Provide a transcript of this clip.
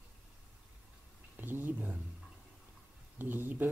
Liebe. Liebe.